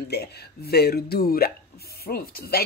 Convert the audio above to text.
The verdura, fruit,